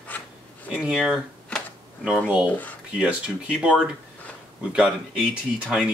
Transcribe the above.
In here, normal PS2 keyboard. We've got an ATtiny